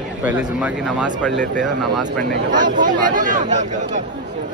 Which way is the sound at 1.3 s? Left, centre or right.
Right.